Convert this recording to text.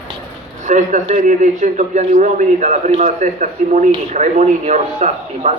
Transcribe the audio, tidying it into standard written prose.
Sesta serie dei 100 piani uomini, dalla prima alla sesta Simonini, Cremonini, Orsatti,